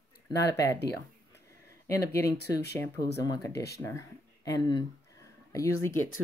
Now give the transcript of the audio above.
Not a bad deal. End up getting 2 shampoos and 1 conditioner. And I usually get 2.